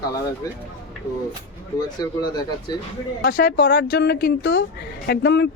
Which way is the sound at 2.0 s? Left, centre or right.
Centre.